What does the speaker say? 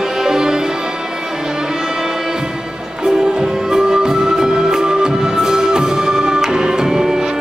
(no speech)